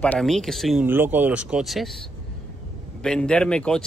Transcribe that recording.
Para mí, que soy un loco de los coches, venderme coches.